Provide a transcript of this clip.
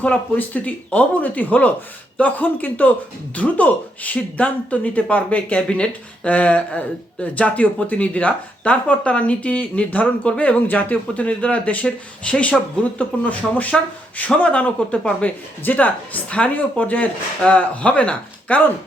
পরিস্থিতি অবনতি হলো, তখন কিন্তু দ্রুত সিদ্ধান্ত নিতে পারবে ক্যাবিনেট, জাতীয় প্রতিনিধিরা। তারপর তারা নীতি নির্ধারণ করবে এবং জাতীয় প্রতিনিধিরা দেশের সেই সব গুরুত্বপূর্ণ সমস্যার সমাধানও করতে পারবে, যেটা স্থানীয় পর্যায়ের হবে না। কারণ